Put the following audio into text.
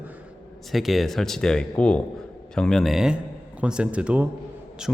3개 설치되어 있고 벽면에 콘센트도.